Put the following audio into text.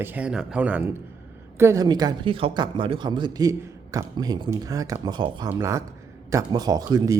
แค่นั้นเท่านั้น ก็เลยทำมีการที่เขากลับมาด้วยความรู้สึกที่กลับมาเห็นคุณค่ากลับมาขอความรัก กลับมาขอคืนดี